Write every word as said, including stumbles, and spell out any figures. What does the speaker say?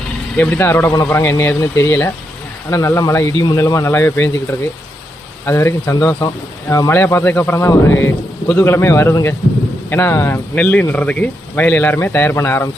எப்படி தான் அறுவடை பண்ண போகிறாங்க, என்ன ஏதுன்னு தெரியலை. ஆனால் நல்ல மழை இடி முன்னலுமாக நல்லாவே பேஞ்சிக்கிட்டு இருக்கு. அது வரைக்கும் சந்தோஷம். அஹ் மழையை பார்த்ததுக்கப்புறம் தான் ஒரு குதூகலமே வருதுங்க. ஏன்னா நெல் நடுறதுக்கு வயல் எல்லாருமே தயார் பண்ண ஆரம்பிச்சு.